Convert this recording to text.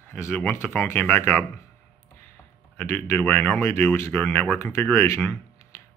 Is that once the phone came back up, I did what I normally do, which is go to network configuration.